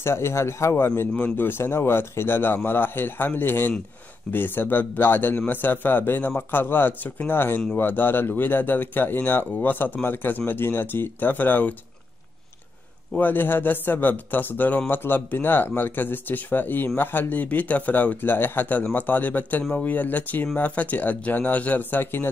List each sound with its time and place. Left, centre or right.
0.0 s speech: left
1.1 s speech: centre
13.1 s speech: left